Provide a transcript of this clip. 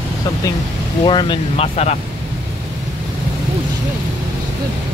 Something warm and masarap. Oh shit, it's good.